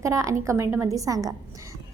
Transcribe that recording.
करा आणि कमेंटमध्ये सांगा.